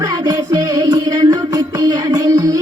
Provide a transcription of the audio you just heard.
പ്രദേശേ ഇരന്നു കിട്ടിയ നെല്ലി.